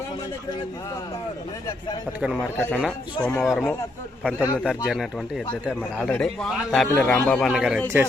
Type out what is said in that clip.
పత్తికొండ మార్కెట్లో సోమవారము 19వ తారీఖు జరిగినటువంటి ఎద్దైతే మరి ఆల్రెడీ తాపిలి రాంబాబు అన్న గారు వచ్చేసి.